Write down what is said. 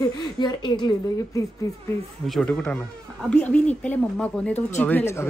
यार एक ले ले ये, please please please. अभी छोटे को उठाना। अभी अभी नहीं, पहले मम्मा को, नहीं तो वो चीखने लग।